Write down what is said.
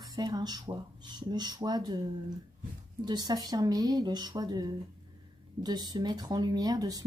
Faire un choix. Le choix de s'affirmer, le choix de se mettre en lumière, de se